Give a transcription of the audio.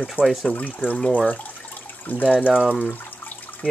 Or twice a week or more, then, you